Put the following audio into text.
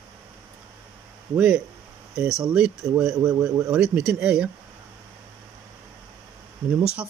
وصليت وقريت 200 آية من المصحف.